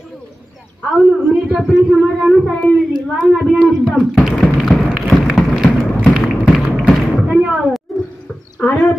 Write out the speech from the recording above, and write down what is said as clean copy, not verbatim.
అవును, మీరు చెప్పిన సమాధానం సరైనది. వాళ్ళని అభినందిద్దాం. ధన్యవాదాలు. ఆరవ.